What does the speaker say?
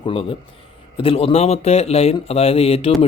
ഉള്ളത്. ഇതിൽ ഒന്നാമത്തെ ലൈൻ, അതായത് ഏറ്റവും